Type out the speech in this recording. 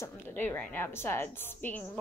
Something to do right now besides being